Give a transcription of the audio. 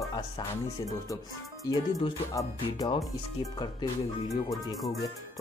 आसानी से दोस्तों। यदि दोस्तों आप विदाउट स्किप करते हुए वीडियो को देखोगे तो।